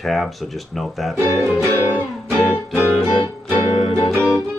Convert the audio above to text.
Tab, so just note that.